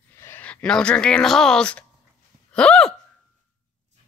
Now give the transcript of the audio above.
No drinking in the halls. Ah!